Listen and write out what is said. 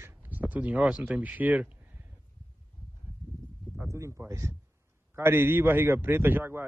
Tá tudo em ordem, não tem bicheiro. Tá tudo em paz. Cariri, barriga preta, jaguari.